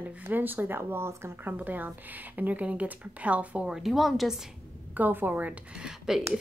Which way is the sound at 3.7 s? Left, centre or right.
Centre.